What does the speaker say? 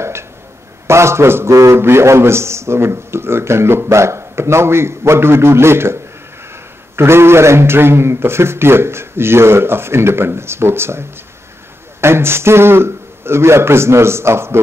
Past was good, we always can look back. But now what do we do later? Today we are entering the 50th year of independence, both sides. And still we are prisoners of